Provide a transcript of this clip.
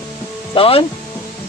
Saan?